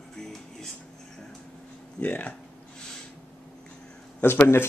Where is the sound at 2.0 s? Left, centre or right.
Left.